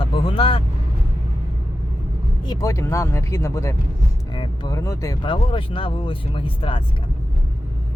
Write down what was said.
Богуна. І потім нам необхідно буде повернути праворуч на вулицю Магістратська.